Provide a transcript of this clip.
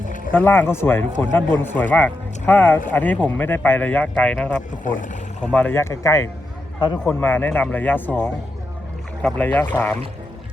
ด้านล่างก็สวยทุกคน ด้านบนสวยมาก ถ้าอันนี้ผมไม่ได้ไประยะไกลนะครับ ทุกคน ผมมาระยะใกล้ๆ ถ้าทุกคนมาแนะนำระยะ 2 กับระยะ 3